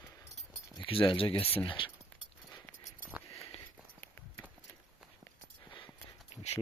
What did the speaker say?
Güzelce geçsinler.